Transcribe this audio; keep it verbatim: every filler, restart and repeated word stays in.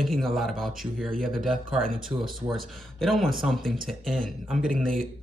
Thinking a lot about you here. Yeah, the Death card and the Two of Swords. They don't want something to end. I'm getting they.